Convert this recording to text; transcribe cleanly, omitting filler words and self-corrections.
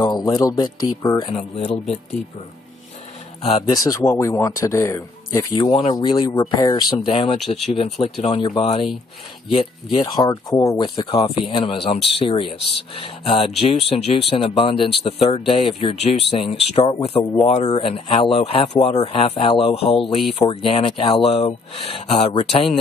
Go a little bit deeper and a little bit deeper. This is what we want to do. If you want to really repair some damage that you've inflicted on your body, get hardcore with the coffee enemas. I'm serious. Juice and juice in abundance. The third day of your juicing, start with a water and aloe, half water, half aloe, whole leaf, organic aloe. Retain